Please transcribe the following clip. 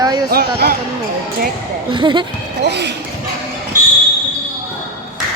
Ayos, tatakon mo. Check.